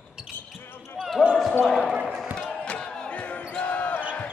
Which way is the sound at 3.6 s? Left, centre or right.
Left.